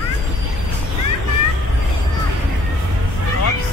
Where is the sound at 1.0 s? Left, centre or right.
Left.